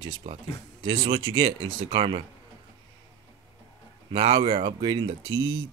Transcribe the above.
Just blocked you. This is what you get, instant karma. Now we are upgrading the T.